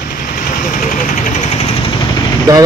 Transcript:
దాదాపు.